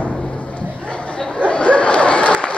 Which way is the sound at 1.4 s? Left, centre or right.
Left.